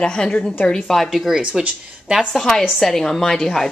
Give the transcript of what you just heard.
135 degrees, which that's the highest setting on my dehydrator.